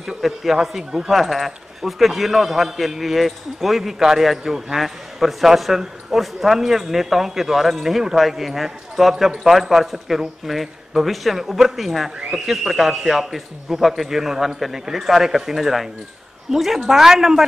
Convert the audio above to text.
जो ऐतिहासिक गुफा है उसके जीर्णोद्धार के लिए कोई भी कार्य जो हैं प्रशासन और स्थानीय नेताओं के द्वारा नहीं उठाए गए हैं, तो आप जब वार्ड पार्षद के रूप में भविष्य में उभरती हैं तो किस प्रकार से आप इस गुफा के जीर्णोद्धार करने के लिए कार्य करती नजर आएंगी? मुझे वार्ड नंबर